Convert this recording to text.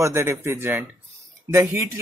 For the refrigerant. The heat